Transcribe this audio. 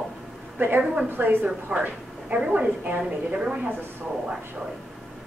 But everyone plays their part. Everyone is animated. Everyone has a soul, actually.